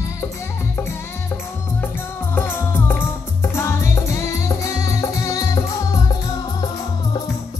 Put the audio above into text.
जय जय बोलो, सारे जय जय जय बोलो।